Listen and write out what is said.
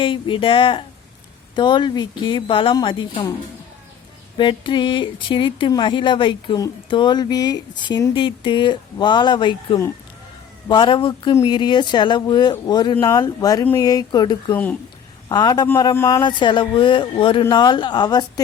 விட தோல்விக்கு பலம் அதிகம். வெற்றி சிரித்து மகிழ வைக்கும், தோல்வி சிந்தித்து வாழ வைக்கும். வரவுக்கு மீறிய செலவு ஒரு நாள் வறுமையை கொடுக்கும். ஆடம்பரமான செலவு ஒரு நாள் அவஸ்தை.